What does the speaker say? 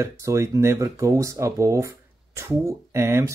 So it never goes above 2 amps.